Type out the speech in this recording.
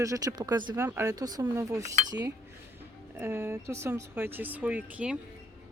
Rzeczy pokazywałam, ale tu są nowości. Tu są, słuchajcie, słoiki.